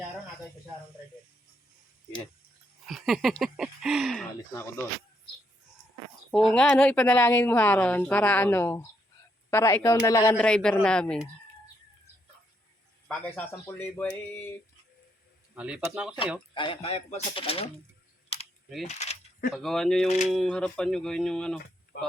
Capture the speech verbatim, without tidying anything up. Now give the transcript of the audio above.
Sharon, agay ko Sharon driver. Sige. Alis na ako doon. Oo nga, ano, ipanalangin mo, Haron, para ano, para ikaw na lang ang driver namin. Bagay sa sampung libo eh, Malipat na ako sa'yo. kaya kaya ko pa sa patano. Sige. Pagawa nyo yung harapan nyo, gawin yung ano.